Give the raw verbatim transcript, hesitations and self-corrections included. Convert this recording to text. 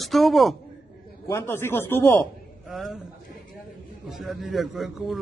Tuvo? ¿Cuántos hijos tuvo? Ah, o sea, ni me acuerdo cómo.